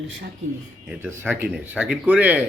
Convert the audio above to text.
শাকিনী। এটা সাকিনের। সাকিন করে।